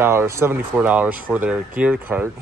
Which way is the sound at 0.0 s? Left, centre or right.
Centre.